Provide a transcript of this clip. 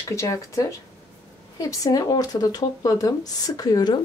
Çıkacaktır. Hepsini ortada topladım, sıkıyorum.